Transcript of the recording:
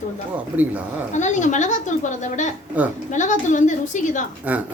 ஓ, அப்படிங்களா? அதனால் நீங்கள் மிளகாத்தூள் போடுறத விட மிளகாத்தூள் வந்து ருசிக்கு தான்.